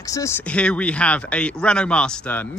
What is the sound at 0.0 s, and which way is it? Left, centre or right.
Speech, centre.